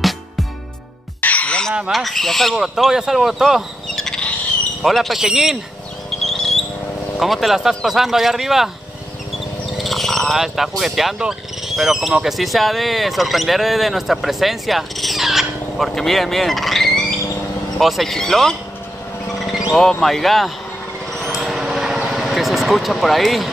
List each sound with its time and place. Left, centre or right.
1.2 s music: left
1.9 s speech: centre
6.0 s a sound: centre
7.2 s speech: centre
9.8 s a sound: centre
10.4 s speech: centre
20.0 s speech: centre
21.1 s a sound: centre
23.0 s speech: centre